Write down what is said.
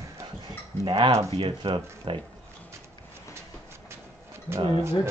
Now because of like.